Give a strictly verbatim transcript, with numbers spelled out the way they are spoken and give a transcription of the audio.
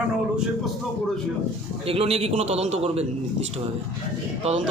হলো, সে প্রশ্ন করেছিলাম। এগুলো নিয়ে কি কোনো তদন্ত করবেন নির্দিষ্টভাবে? তদন্ত।